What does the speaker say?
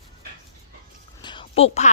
ปลูกผัก